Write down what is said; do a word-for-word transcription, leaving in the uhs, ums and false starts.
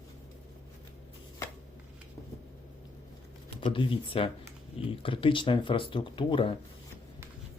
Подивіться, і критична інфраструктура.